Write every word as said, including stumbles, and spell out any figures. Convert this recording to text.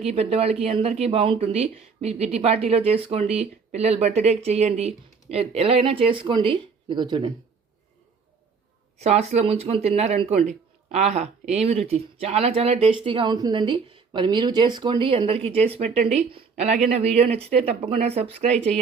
పెద్దవాళ్ళకి అందరికీ బాగుంటుంది. మీరు కిట్టి పార్టీలో చేసుకోండి, పిల్లల బర్త్డేకి చేయండి, ఎలా అయినా చేసుకోండి. ఇదిగో చూడండి, సాస్లో ముంచుకొని తిన్నారనుకోండి, ఆహా ఏమి రుచి, చాలా చాలా టేస్టీగా ఉంటుందండి. మరి మీరు చేసుకోండి, అందరికీ చేసి పెట్టండి. అలాగే నా వీడియో నచ్చితే తప్పకుండా సబ్స్క్రైబ్ చేయండి.